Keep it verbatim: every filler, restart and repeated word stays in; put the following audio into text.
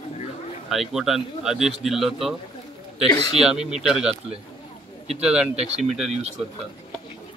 हायकोर्टान आदेश दिल्लो तो टॅक्सी आमी मिटर घातले. कितले जाण taxi metre use करता?